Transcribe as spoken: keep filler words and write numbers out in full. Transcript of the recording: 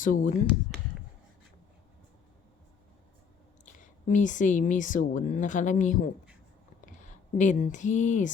ศูนย์ มี สี่ มี ศูนย์ นะคะ และมี หก เด่นที่